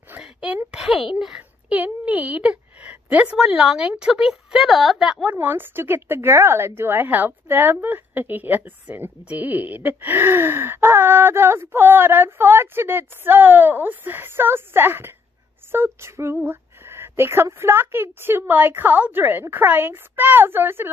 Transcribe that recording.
In pain, in need. This one longing to be thinner, that one wants to get the girl, and do I help them? Yes, indeed. Oh, those poor unfortunate souls. So sad, so true. They come flocking to my cauldron, crying spells or